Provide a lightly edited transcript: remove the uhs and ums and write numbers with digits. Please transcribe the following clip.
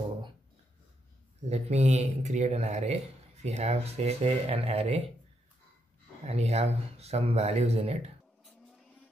So let me create an array. If you have say an array and you have some values in it.